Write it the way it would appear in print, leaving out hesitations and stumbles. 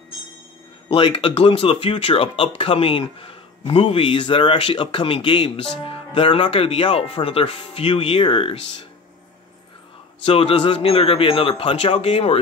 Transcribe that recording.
Like a glimpse of the future of upcoming movies that are actually upcoming games that are not going to be out for another few years. So does this mean there's going to be another Punch-Out game, or